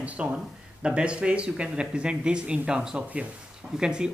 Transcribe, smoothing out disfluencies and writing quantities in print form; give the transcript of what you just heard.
And so on. The best way is you can represent this in terms of here. You can see.